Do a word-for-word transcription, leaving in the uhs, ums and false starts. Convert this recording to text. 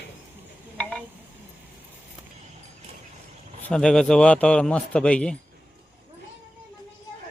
संध्याकाळचं वातावरण मस्त पैकी.